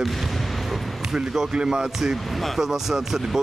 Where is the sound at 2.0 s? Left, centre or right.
Centre.